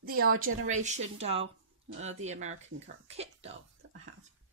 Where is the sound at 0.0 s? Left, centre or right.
Right.